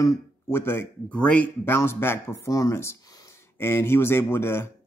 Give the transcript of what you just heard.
With a great bounce back performance, and he was able to